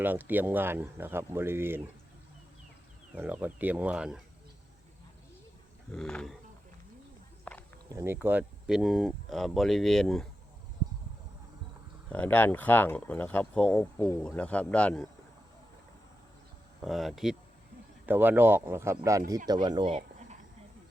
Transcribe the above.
ำลังเตรียมงานนะครับ บริเวณ เราก็เตรียมงาน อันนี้ก็เป็นบริเวณ ด้านข้างนะครับขององค์ปู่นะครับ ด้าน ทิศ ตะวันออกนะครับ ด้านทิศตะวันออก